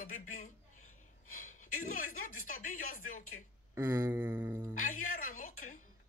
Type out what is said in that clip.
Baby. It's not disturbing. Just dey okay. I hear am okay.